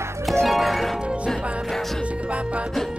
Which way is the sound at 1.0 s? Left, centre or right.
Centre.